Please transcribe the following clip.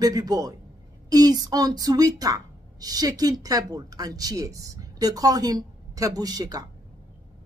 Baby boy is on Twitter shaking table and chairs. They call him Table Shaker.